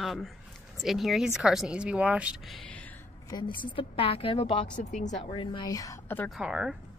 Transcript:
It's in here. His car needs to be washed. Then this is the back. I have a box of things that were in my other car.